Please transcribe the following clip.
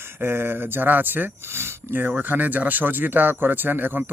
যারা আছে, ওখানে যারা সহযোগিতা করেছেন, এখন তো।